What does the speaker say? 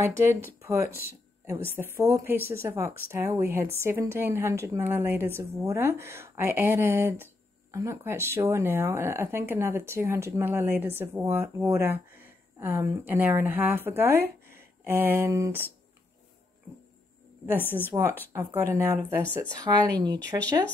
I did put, it was the 4 pieces of oxtail. We had 1700 millilitres of water. I added, I'm not quite sure now, I think another 200 millilitres of water an hour and a half ago. And this is what I've gotten out of this. It's highly nutritious.